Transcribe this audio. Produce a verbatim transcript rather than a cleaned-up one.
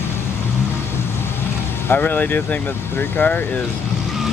I really do think that the three car is